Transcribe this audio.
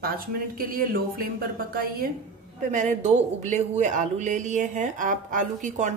5 minute के लिए low flame पर पकाइए। पे मैंने 2 उबले हुए आलू ले लिए हैं। आप आलू की